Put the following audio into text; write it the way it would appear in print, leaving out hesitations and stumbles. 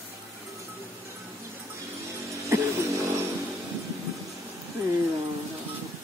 Hey Ram Ram.